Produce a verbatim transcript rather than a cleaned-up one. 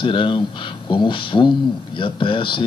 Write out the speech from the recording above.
Serão como fumo e até se.